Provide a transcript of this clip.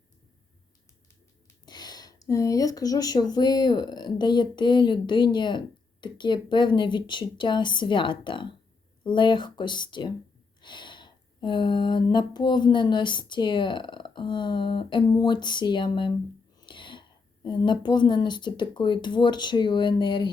Я скажу, що ви даєте людині таке певне відчуття свята, легкості, наповненості емоціями, наповненості такою творчою енергією.